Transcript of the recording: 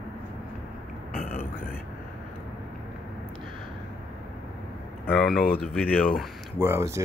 Okay. I don't know if the video where I was